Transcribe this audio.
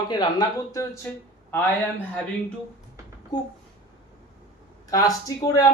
আমাকে রান্না করতে হচ্ছে, I am having to cook. কাজটি করে।